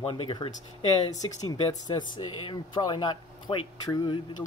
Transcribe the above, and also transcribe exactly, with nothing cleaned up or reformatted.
One megahertz, eh, sixteen bits, that's eh, probably not quite true.